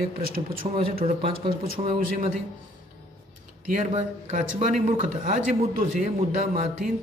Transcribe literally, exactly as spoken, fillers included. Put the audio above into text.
એક પ્રશ્ન પૂછવામાં આવે છે. ટોટલ પાંચ પાંચ પૂછવામાં આવ્યું છે એમાંથી. ત્યારબાદ કાચબાની મૂર્ખતા, આ જે મુદ્દો છે એ મુદ્દામાંથી.